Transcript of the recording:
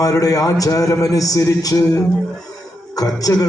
ആചാരമനുസരിച്ച് കച്ചകൾ.